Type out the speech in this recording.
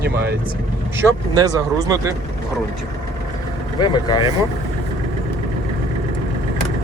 Знімається, щоб не загрузнути в ґрунті. Вимикаємо.